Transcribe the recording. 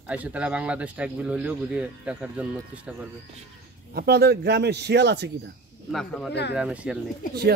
এসে তারা বাংলাদেশটা এক বিল হলেও ঘুরিয়ে দেখার জন্য চেষ্টা করবে। আপনাদের গ্রামে শিয়াল আছে কিনা? না, আমাদের গ্রামে শিয়াল নেই। শিয়াল।